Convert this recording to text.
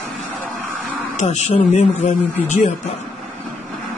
Tá achando mesmo que vai me impedir, rapaz?